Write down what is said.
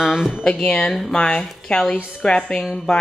Again, my Cali Scrapping.